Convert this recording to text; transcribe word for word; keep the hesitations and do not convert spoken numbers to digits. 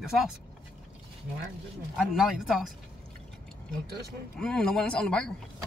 The sauce. No, I, I do not like the sauce. Want this one? Mm, the one that's on the burger.